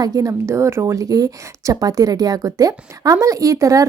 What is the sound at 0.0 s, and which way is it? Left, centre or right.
A woman's voice, right.